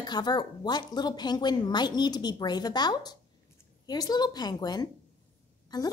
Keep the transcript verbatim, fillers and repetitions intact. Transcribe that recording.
Cover what little penguin might need to be brave about. Here's little penguin. A little